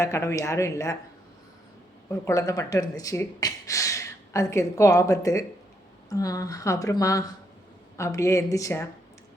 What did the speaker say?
கனவு யாரும் இல்லை, ஒரு குழந்த மட்டும் இருந்துச்சு. அதுக்கு எதுக்கோ ஆபத்து. அப்புறமா அப்படியே எந்திரிச்சேன்.